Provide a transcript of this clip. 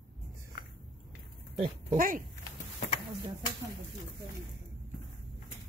Hey. Oh. Hey! I was going to say something, but you were filming.